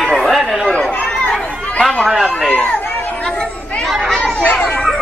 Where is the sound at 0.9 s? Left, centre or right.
Left.